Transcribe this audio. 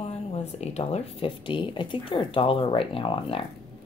One was $1.50. I think they're $1 right now on there.